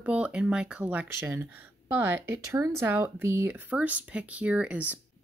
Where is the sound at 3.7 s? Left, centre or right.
Centre.